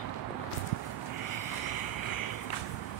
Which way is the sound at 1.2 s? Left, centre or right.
Left.